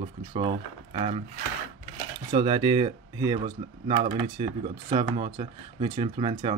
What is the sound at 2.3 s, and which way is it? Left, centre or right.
Speech, centre.